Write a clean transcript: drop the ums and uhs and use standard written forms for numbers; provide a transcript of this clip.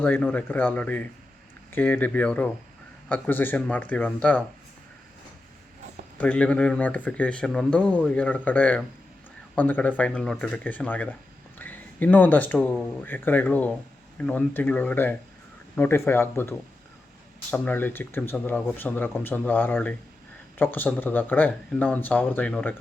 500 ಎಕರೆ already KIADB ಅವರು acquisition ಮಾಡ್ತೀವಿ ಅಂತ ಪ್ರಿಲಿಮಿನರಿ ನೋಟಿಫಿಕೇಷನ್ ಒಂದು, ಎರಡು ಕಡೆ, ಒಂದು ಕಡೆ ಫೈನಲ್ ನೋಟಿಫಿಕೇಷನ್ ಆಗಿದೆ. ಇನ್ನೂ ಒಂದಷ್ಟು ಎಕರೆಗಳು ಇನ್ನು ಒಂದು ತಿಂಗಳೊಳಗಡೆ ನೋಟಿಫೈ ಆಗ್ಬೋದು. ಸಮನಹಳ್ಳಿ, ಚಿಕ್ಕ ತಿಮ್ಮಸಂದ್ರ, ಗೋಪಸಂದ್ರ, ಕೊಮ್ಮಸಂದ್ರ, ಹಾರೋಹಳ್ಳಿ, ಚೊಕ್ಕಸಂದ್ರದ ಕಡೆ ಇನ್ನೂ ಒಂದು 1500 ಎಕರೆ.